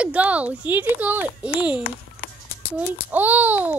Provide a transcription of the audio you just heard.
Go. She's going in. Like, oh.